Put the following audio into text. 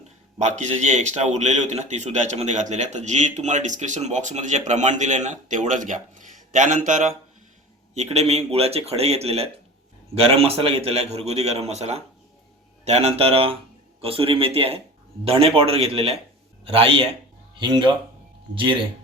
बाकीचे जे एक्स्ट्रा उरलेली होती ना, ती सुद्धा याच्यामध्ये घातलेली आहे. तर जी तुम्हाला डिस्क्रिप्शन बॉक्समध्ये जे प्रमाण दिलं आहे ना, तेवढंच घ्या. त्यानंतर इकडे मी गुळाचे खडे घेतलेले आहेत, गरम मसाला घेतलेला आहे, घरगुती गरम मसाला. त्यानंतर कसुरी मेथी आहे, धणे पावडर घेतलेले आहे, राई आहे, हिंग, जिरे.